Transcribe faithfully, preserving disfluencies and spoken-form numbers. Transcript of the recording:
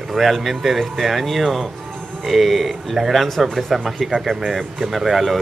Realmente de este año, eh, la gran sorpresa mágica que me, que me regaló.